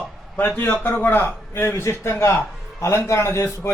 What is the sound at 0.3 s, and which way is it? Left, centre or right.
A man's voice, left.